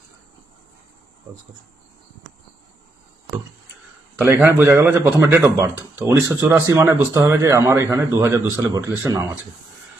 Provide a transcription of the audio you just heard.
তাহলে এখানে বোঝা গেল যে প্রথমে date of birth. তো 1984 মানে বুঝতে হবে যে আমার এখানে 2002 সালে ভোটার লিস্টে নাম আছে।